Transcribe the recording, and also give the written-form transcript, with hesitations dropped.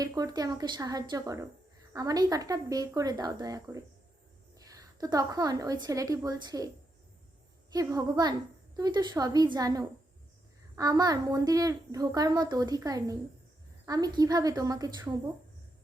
বের করতে আমাকে সাহায্য করো, আমার এই কাঁটাটা বের করে দাও দয়া করে। তো তখন ওই ছেলেটি বলছে, হে ভগবান, তুমি তো সবই জানো, আমার মন্দিরে ঢোকার মতো অধিকার নেই, আমি কিভাবে তোমাকে ছোঁব?